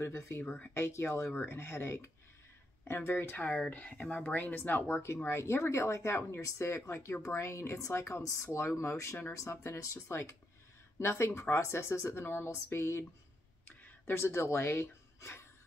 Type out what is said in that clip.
Bit of a fever, achy all over, and a headache. And I'm very tired, and my brain is not working right. You ever get like that when you're sick? Like your brain, it's like on slow motion or something. It's just like nothing processes at the normal speed. There's a delay.